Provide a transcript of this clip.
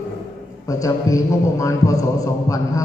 ประจำปีงบประมาณพศ